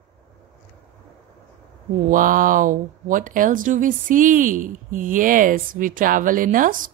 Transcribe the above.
Wow, what else do we see? Yes, we travel in a